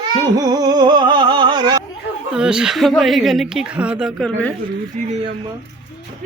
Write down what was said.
তো সবাই এখানে কি খাওয়া দাওয়া করবে। রুটি নেই আম্মা।